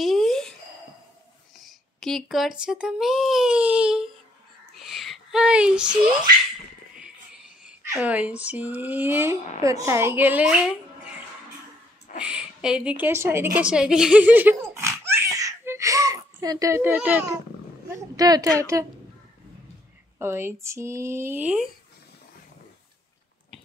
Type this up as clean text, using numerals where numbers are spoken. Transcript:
কি করছো তুমি? ঐশী, ঐশী কোথায় গেলে? এইদিকে এসো, এইদিকে এসো, এইদিকে এসো। ঐশী।